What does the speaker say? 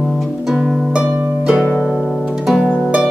(no speech)